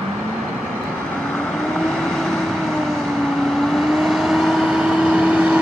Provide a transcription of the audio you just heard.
(no speech)